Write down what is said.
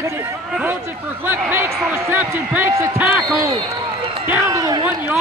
Holds it for Glick, makes the reception, breaks a tackle. Down to the 1 yard.